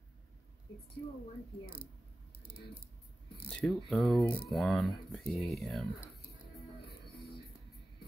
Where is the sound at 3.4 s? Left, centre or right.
Centre.